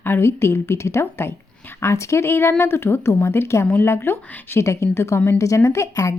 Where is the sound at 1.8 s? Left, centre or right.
Left.